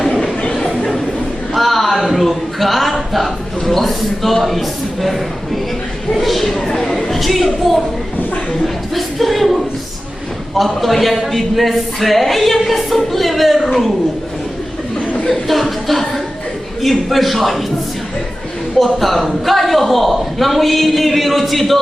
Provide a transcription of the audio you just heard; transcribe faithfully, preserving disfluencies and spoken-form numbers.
А рука так просто і свербить. Їй Богу, ледве стримуюсь. Ото як піднесе яке сопливе руку. Так, так, і ввижається. Ота рука його на моїй лівій руці до.